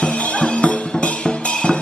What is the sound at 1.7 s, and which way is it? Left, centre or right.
Music, centre.